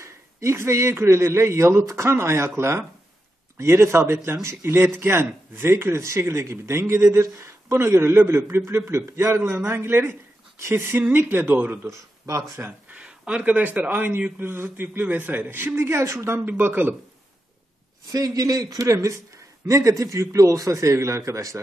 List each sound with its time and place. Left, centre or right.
0.0 s speech: right
11.9 s speech: right
12.9 s a man's voice: centre; by 16.3 s right
16.3 s a man's voice: right
18.1 s a man's voice: right